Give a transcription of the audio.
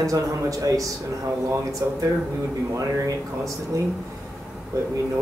Depends on how much ice and how long it's out there. We would be monitoring it constantly, but we know.